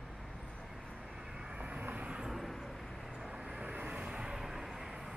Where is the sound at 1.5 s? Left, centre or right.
Right.